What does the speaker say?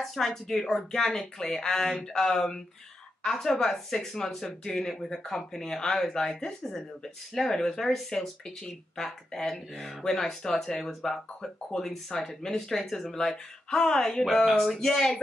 Trying to do it organically, and after about 6 months of doing it with a company, I was like, this is a little bit slow. And it was very sales pitchy back then. Yeah. When I started, it was about calling site administrators and be like, hi, you know, yeah,